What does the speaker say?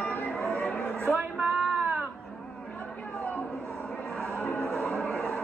สวยมาก